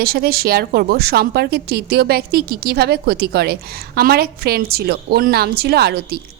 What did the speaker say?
সাথে শেয়ার করব সম্পর্কে তৃতীয় ব্যক্তি কী কীভাবে ক্ষতি করে। আমার এক ফ্রেন্ড ছিল, ওর নাম ছিল আরতি।